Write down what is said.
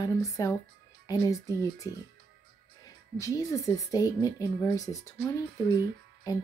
Himself and his deity. Jesus' statement in verses 23 and